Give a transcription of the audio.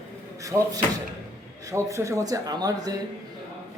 সবশেষে হচ্ছে আমার যে